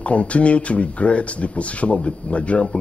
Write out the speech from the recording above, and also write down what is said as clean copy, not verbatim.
Continue to regret the position of the Nigerian police.